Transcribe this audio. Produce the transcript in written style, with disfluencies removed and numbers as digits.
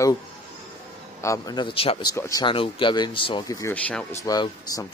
Another chap that's got a channel going, so I'll give you a shout as well. Some